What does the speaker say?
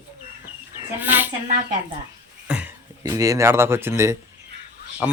చిన్న చిన్న పెద్ద. ఇది ఏంది ఏడదాకా వచ్చింది?